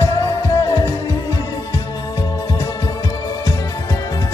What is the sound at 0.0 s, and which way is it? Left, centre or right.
Music, left.